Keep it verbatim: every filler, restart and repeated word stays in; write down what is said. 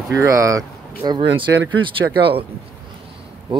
If you're uh, ever in Santa Cruz, check out